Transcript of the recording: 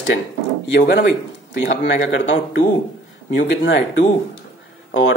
10, ये होगा ना भाई। तो यहाँ पे मैं क्या करता हूँ, 2 म्यू कितना है 2 और।